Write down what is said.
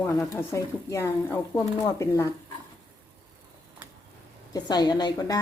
แล้วค่ะใส่ทุกอย่างเอาความนัวเป็นหลัก จะใส่อะไรก็ได้